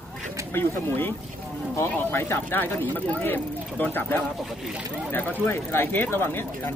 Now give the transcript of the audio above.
ไปอยู่สมุย พอออกหมายจับได้ก็หนีมากรุงเทพโดนจับแล้วปกติแต่ก็ช่วยหลายเคสระหว่างนี้